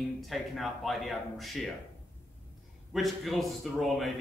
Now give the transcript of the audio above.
Taken out by the Admiral Scheer, which causes the Royal Navy